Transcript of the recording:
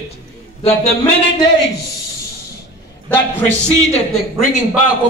That the many days that preceded the bringing back of